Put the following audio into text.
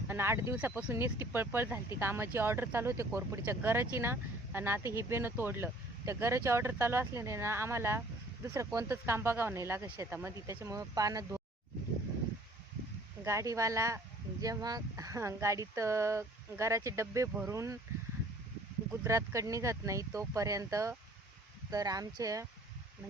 आणि 8 दिवसापासून नुसती पळपळ झाली ती कामाची. ऑर्डर चालू होते कोरपडीच्या गराची ना, आणि आता हे बेणं तोडलं. त्या गराची ऑर्डर चालू असल्याने ना आम्हाला दुसरं कोणतंच काम बघावं नाही लागत शेतामध्ये. त्याच्यामुळं पानं गाडीवाला जेव्हा गाडीत गराचे डब्बे भरून गुजरातकडे निघत नाही तोपर्यंत तर आमचे.